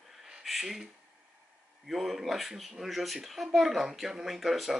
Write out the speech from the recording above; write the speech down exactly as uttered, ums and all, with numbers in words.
Și eu l-aș fi înjosit. Habar n-am, chiar nu mă interesează.